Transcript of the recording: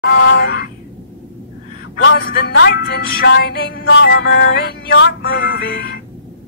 I was the knight in shining armor in your movie.